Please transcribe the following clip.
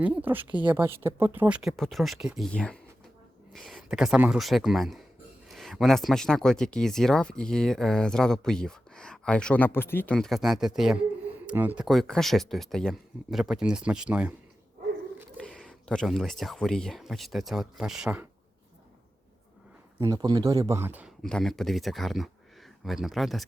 Ні, трошки є, бачите, потрошки, потрошки і є. Така сама груша, як у мене. Вона смачна, коли тільки її зірвав і зразу поїв. А якщо вона постоїть, то вона така, знаєте, стає, ну, такою кашистою стає, вже потім не смачною. Теж вон листя хворіє. Бачите, ця от перша. Ні, ну помідорів багато. Вон там, як подивіться, як гарно видно, правда?